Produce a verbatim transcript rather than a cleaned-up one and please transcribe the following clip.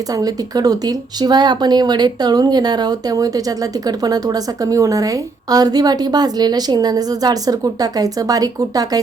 चांगले तिखट होतील. शिवाय आपण हे वडे तळून घेणार आहोत, त्यामुळे त्याच्यातला तिखटपणा थोडासा कमी होणार आहे. अर्धी वाटी भाजलेल्या शेंगदाण्याचं जाडसर कूट टाकायचं, बारीक कूट टाकायचं.